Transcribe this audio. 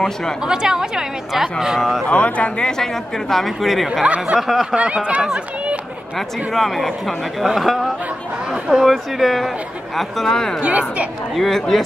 面白い。おばちゃん面白い、めっちゃ。おばちゃん電車に乗ってると飴くれるよ、必ず。ナチグロ飴が基本だけど。面白い。あと何やろな。 USJ。